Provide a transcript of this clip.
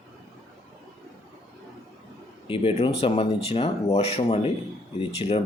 ఈ బెడ్రూమ్కి సంబంధించిన వాష్రూమ్ అండి. ఇది చిల్డ్రన్.